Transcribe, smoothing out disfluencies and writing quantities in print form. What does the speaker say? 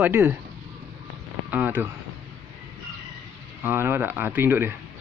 Ada. Ah tu. Ah, nampak tak? Ah, tu induk dia.